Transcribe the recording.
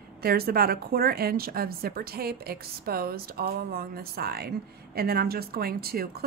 There's about a 1/4 inch of zipper tape exposed all along the side. And then I'm just going to